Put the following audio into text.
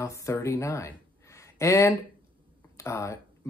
39. And